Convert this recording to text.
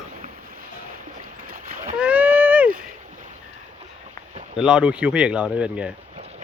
เดี๋ยวรอดูคิวพระเอกเราได้เป็นไง